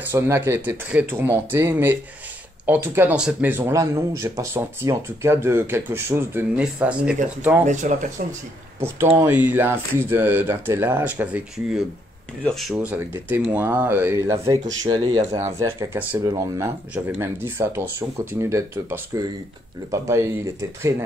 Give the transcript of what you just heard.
Personne-là qui a été très tourmentée, mais en tout cas dans cette maison-là, non, j'ai pas senti en tout cas de quelque chose de néfaste. Et pourtant, mais sur la personne, si. Pourtant, il a un fils d'un tel âge qui a vécu plusieurs choses avec des témoins. Et la veille que je suis allé, il y avait un verre qui a cassé le lendemain. J'avais même dit, fais attention, continue d'être... Parce que le papa, il était très